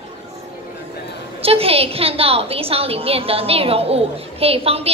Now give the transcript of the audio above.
就可以看到冰箱里面的内容物，可以方便。